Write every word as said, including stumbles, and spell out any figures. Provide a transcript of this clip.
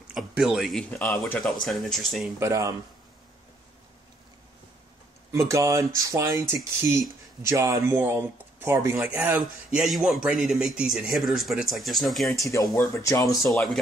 ability, uh, which I thought was kind of interesting. But um, M'gann trying to keep John more on par, being like, oh, yeah, you want Brandy to make these inhibitors, but it's like there's no guarantee they'll work. But John was so like, we got